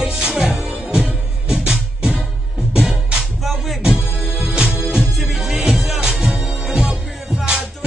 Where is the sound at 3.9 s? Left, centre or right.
Right.